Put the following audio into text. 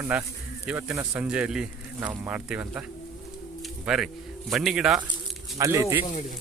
ಇವತ್ತಿನ ಸಂಜೆಯಲ್ಲಿ ನಾವು ಮಾಡ್ತೀವಂತ ಬರ್ರಿ. ಬನ್ನಿ ಗಿಡ ಅಲ್ಲಿ ಐತಿ.